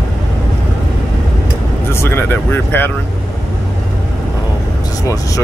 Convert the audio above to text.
Just looking at that weird pattern. Just wanted to show